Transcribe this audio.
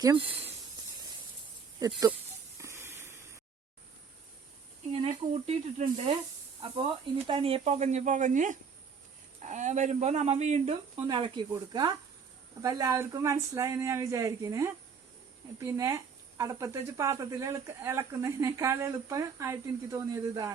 എത്തും. ഇങ്ങനെ കൂട്ടിയിട്ടിട്ടുണ്ട്. അപ്പോൾ ഇനി തനിയെ പുകഞ്ഞ് പുകഞ്ഞ് വരുമ്പോൾ നമ്മ വീണ്ടും ഒന്ന് ഇളക്കി കൊടുക്കുക. അപ്പൊ എല്ലാവർക്കും മനസ്സിലായെന്ന് ഞാൻ വിചാരിക്കുന്നു. പിന്നെ അടുപ്പത്ത് വെച്ച് പാത്രത്തിൽ ഇളക്കുന്നതിനേക്കാൾ എളുപ്പം ആയിട്ട് എനിക്ക് തോന്നിയത് ഇതാണ്.